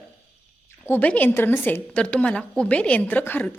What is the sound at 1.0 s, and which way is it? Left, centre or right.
Speech, left.